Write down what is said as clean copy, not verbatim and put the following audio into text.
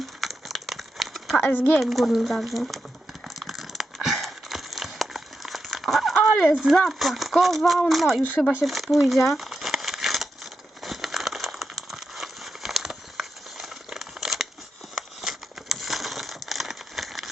KSG Górnik Zabrze. Ale zapakował, no już chyba się pójdzie.